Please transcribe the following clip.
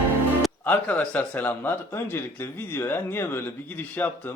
Arkadaşlar selamlar. Öncelikle videoya niye böyle bir giriş yaptığımı